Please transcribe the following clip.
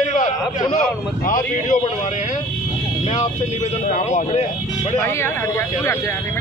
मेरी बात सुनो, आप वीडियो बनवा रहे हैं, मैं आपसे निवेदन कर रहा हूँ, बड़े बड़े।